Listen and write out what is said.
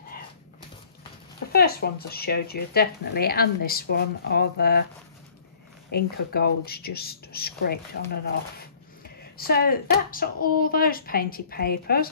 The first ones I showed you definitely, and this one, are the Inka Golds, just scraped on and off. So that's all those painted papers.